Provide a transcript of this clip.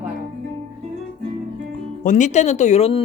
바로. 언니 때는 또 이런.